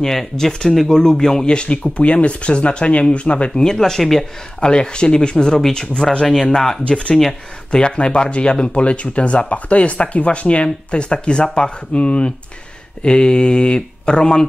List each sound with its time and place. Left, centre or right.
0.0 s speech: centre
1.4 s speech: left; by 4.3 s centre
4.6 s speech: left
6.9 s speech: left